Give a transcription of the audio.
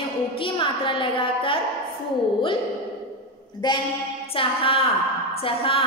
ऊ की मात्रा लगाकर फूल। Then चहा, चहा।